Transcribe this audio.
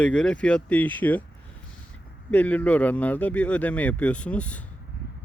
Göre fiyat değişiyor. Belirli oranlarda bir ödeme yapıyorsunuz.